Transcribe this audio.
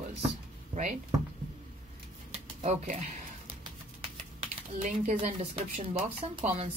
Right? Okay. Link is in description box and comment.